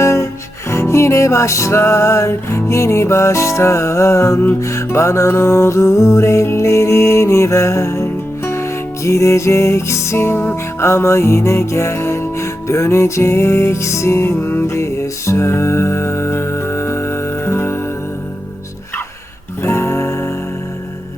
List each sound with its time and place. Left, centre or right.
0.0 s music: left
19.6 s music: left